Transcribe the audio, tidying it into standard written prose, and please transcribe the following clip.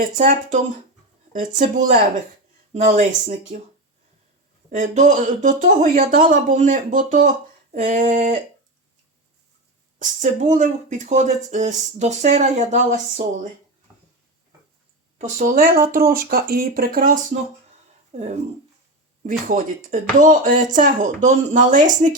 Рецептом цибулевих налисників. До того я дала, бо то з цибулею підходить до сира, я дала соли. Посолила трошки і прекрасно виходить. До налисників.